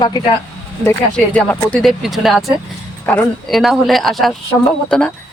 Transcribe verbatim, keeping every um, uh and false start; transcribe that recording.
বাকিটা দেখে আসি। এই যে আমার পতিদেব পিছনে আছে, কারণ এ না হলে আসা সম্ভব হতো না।